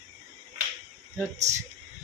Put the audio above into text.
হচ্ছে।